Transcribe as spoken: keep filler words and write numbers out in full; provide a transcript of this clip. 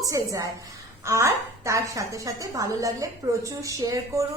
যায়। আর তার সাথে সাথে ভালো লাগলে প্রচুর শেয়ার করুন।